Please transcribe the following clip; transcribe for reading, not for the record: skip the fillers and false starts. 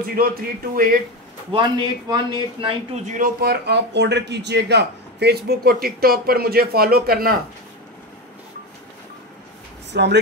03281818920 पर आप ऑर्डर कीजिएगा। फेसबुक और टिकटॉक पर मुझे फॉलो करना। अस्सलाम।